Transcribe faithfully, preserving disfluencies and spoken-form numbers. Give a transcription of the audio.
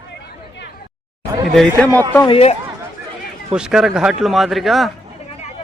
ఇదైతే మొత్తం ఏ పుష్కర ఘాట్ల మాదిరిగా.